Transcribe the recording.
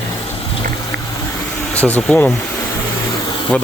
Все з уклоном.